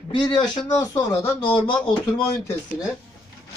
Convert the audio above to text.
1 yaşından sonra da normal oturma ünitesini.